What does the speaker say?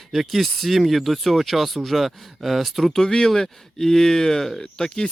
Якісь сім'ї до цього часу вже струтовіли, і такі.